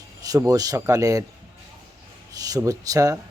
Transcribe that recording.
শুভ সকালের শুভেচ্ছা।